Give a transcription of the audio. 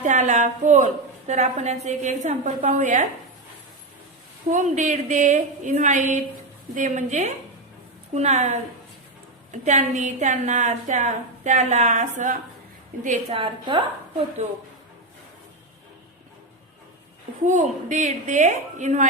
त्याला, कोण. तर आपण याचं एक एक्झाम्पल पाहूयात. Whom did they invite? They म्हणजे कुणा, त्यांनी, त्यांना, त्याला असं देचा अर्थ होतो. Whom did they invite?